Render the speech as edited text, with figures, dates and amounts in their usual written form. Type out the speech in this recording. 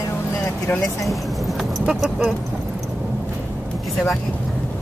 Una tirolesa ahí. Y que se baje.